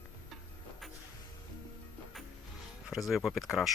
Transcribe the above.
Фрезою попідкрашую.